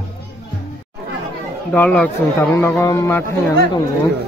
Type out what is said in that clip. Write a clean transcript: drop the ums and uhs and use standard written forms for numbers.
Dol rok chwng tabuk nogo ma thangya wng tongo.